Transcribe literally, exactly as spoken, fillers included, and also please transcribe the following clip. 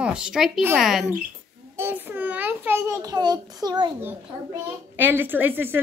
Oh, stripy one. Is my favorite colour too a little bit? A little, is this a